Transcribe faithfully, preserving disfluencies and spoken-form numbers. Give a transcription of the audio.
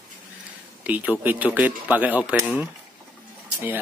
Dicukit-cukit pakai obeng. Ya.